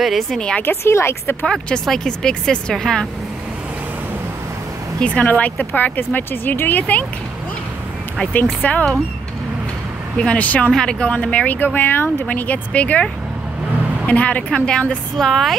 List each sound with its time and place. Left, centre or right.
0.0 s a woman's voice: centre
0.6 s a woman's voice: left
1.4 s speech: centre
5.0 s speech: left
8.6 s speech: left
10.1 s speech: centre
14.0 s speech: left
15.1 s a woman's voice: centre